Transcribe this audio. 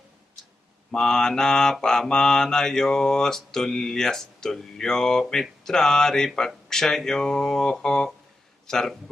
मानापमानयोस्तुल्यस्तुल्यो मित्रारिपक्षयोः।